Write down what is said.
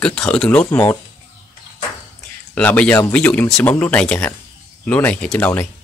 Cứ thử từng nút một. Là bây giờ ví dụ như mình sẽ bấm nút này chẳng hạn, nút này ở trên đầu này.